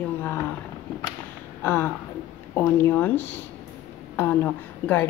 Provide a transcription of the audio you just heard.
Yung onions, ano, garlic.